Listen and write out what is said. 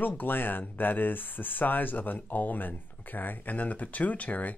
Little gland that is the size of an almond, okay? And then the pituitary.